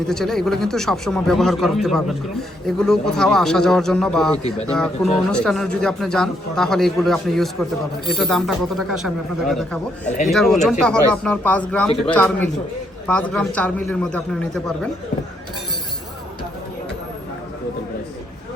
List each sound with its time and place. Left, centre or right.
0.1 s speech: centre